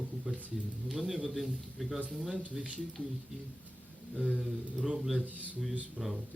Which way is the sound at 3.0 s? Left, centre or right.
Left.